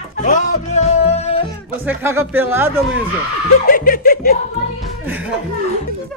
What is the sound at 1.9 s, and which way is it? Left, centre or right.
Speech, centre.